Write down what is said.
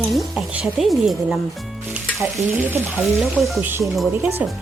আমি একসাথেই দিয়ে দিলাম। আর এইগুলোকে ভালো করে কষিয়ে নেবো, দেখেছো?